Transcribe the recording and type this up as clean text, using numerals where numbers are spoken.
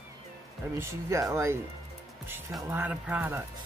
I mean, she's got a lot of products.